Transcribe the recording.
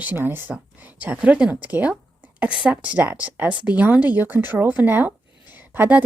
열심히 안 했어. 자, 그럴 때는 어떻게 해요? Accept that as beyond your control for now.